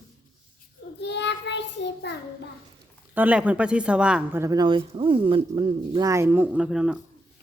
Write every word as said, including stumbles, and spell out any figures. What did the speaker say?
เจียไปชีบังบ่ ตอนแรกเพิ่นไปที่สว่างเพิ่นน่ะพี่น้องเอ้ยโอ้ยมันมันลายมุกนะพี่น้องเนาะ